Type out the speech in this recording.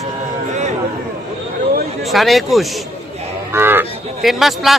21.5, 3 মাস plus.